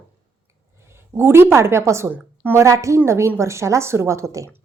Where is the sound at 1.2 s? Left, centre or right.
Right.